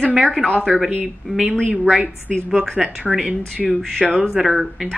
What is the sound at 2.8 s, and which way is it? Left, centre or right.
Speech, centre.